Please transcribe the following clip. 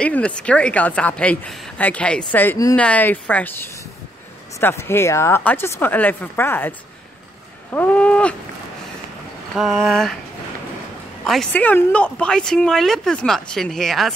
Even the security guard's happy. Okay, so no fresh stuff here. I just want a loaf of bread. Oh, I see I'm not biting my lip as much in here.